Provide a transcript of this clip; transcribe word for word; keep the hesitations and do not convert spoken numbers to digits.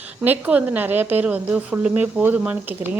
Neck வந்து நிறைய பேர் வந்து ஃபுல்லுமே போதுமான்னு கேட்குறீங்க.